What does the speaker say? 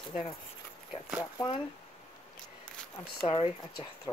Then I've got that one. I'm sorry, I just throw.